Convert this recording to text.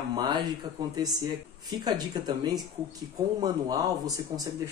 A mágica acontecer. Fica a dica também que com o manual você consegue deixar